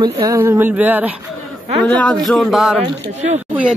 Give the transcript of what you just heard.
الآن من البارح وأنا عند gendarme. خويا.